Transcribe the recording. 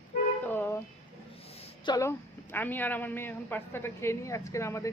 তো চলো, আমি আর আমার মেয়ে এখন পাস্তাটা খেয়ে নিই। আজকের আমাদের।